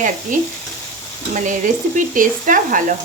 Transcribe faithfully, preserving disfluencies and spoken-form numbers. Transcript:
আর কি, মানে রেসিপির টেস্টটা ভালো।